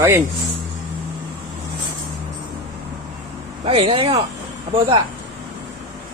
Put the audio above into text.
Mari. Mari nak tengok. Apa rosak?